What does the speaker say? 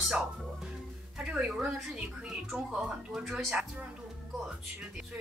效果。它这个油润的质地可以中和很多遮瑕滋润度不够的缺点，所以。